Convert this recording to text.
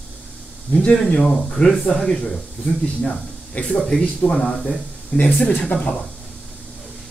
문제는요, 그럴싸하게 줘요. 무슨 뜻이냐? X가 120도가 나왔대. 근데 X를 잠깐 봐봐.